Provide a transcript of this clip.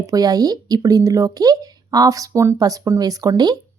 అయిపోయాయి. ఇప్పుడు ఇందులోకి హాఫ్ స్పూన్ పసుపును వేసుకోండి.